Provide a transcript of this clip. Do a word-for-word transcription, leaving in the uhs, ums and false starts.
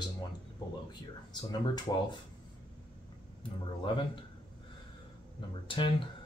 And one below here. So number twelve, number eleven, number ten,